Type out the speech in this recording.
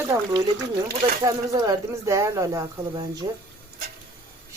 Neden böyle bilmiyorum. Bu da kendimize verdiğimiz değerle alakalı bence.